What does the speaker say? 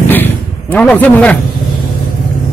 เอาลองชิมมึงกันนะ